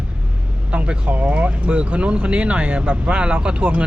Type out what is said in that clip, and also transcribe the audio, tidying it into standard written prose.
ต้องไปขอเบิกคนนู้นคนนี้หน่อยแบบว่าเราก็ทวงเงิน